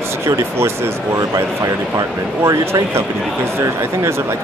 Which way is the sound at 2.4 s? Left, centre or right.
Right.